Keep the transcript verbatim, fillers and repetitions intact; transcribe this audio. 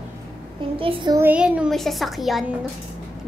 Yun guys, so ayan, may sasakyan.